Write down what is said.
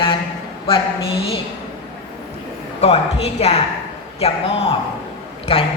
นั้นวันนี้ ก่อนที่จะมอบไก่